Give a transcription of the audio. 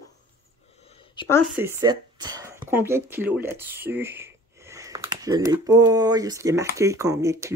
Je pense que c'est 7. Combien de kilos là-dessus? Je ne l'ai pas. Il y a ce qui est marqué combien de kilos.